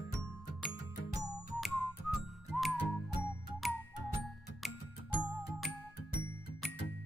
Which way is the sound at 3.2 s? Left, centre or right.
Centre.